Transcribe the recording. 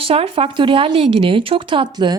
Faktöriyelle ilgili çok tatlı,